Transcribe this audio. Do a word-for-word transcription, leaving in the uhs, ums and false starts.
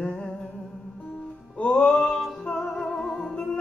Oh, the